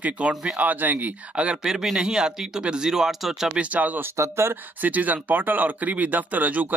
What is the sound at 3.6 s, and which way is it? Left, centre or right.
Speech, right.